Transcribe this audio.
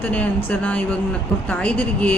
ಅನ್ಸಲ್ಲ. ಇವಾಗ ಅವ್ರ ತಾಯ್ದಿರಿಗೆ.